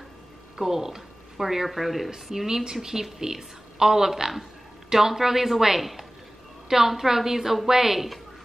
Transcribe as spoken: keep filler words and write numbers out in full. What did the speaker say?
Gold for your produce. You need to keep these, all of them. Don't throw these away. Don't throw these away.